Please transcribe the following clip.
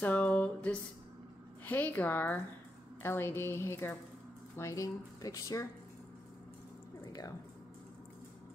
So this Haegar LED Haegar lighting fixture, there we go.